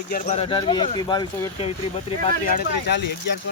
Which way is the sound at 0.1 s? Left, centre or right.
Centre.